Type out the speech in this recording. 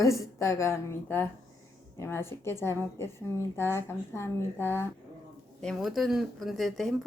맛있다고 합니다. 네, 맛있게 잘 먹겠습니다. 감사합니다. 네, 모든 분들도 행복.